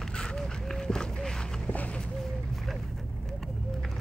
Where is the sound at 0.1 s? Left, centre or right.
Centre.